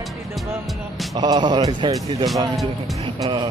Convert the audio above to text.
Oo, oh, 30 the bang.